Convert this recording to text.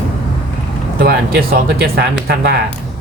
แต่ว่าอัน72กับ73นี่ท่านว่า